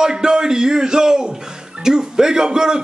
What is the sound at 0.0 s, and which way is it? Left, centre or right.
Speech, centre.